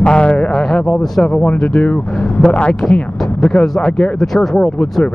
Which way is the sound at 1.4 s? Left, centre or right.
Left.